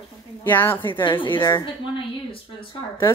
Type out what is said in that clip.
Yeah, I don't think there is either. This is the one I used for the scarf. Those